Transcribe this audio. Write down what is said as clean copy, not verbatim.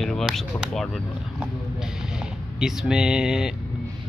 Reverse और forward वाला। इसमें।